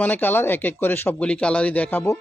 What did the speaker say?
মানে কালার এক এক করে সবগুলি কালারই দেখাবো।